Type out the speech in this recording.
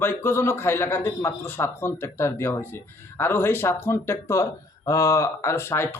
দুৰ্ভাগ্যজনক, হাইলাকান্দিত মাত্ৰ 7খন ট্ৰেক্টৰ দিয়া হৈছে আৰু সেই 7খন ট্ৰেক্টৰ আৰু 60।